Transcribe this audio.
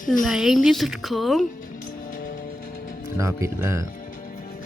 แรงที่สุดของ รอปิดเลิก